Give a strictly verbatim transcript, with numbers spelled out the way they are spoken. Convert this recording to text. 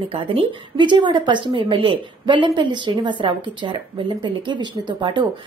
కాదని విజయవాడ పశ్చిమ ఎమ్మెల్యే వెల్లంపల్లి శ్రీనివాసరావుకిచ్చారు. వెల్లంపల్లికి విష్ణుతో పాటు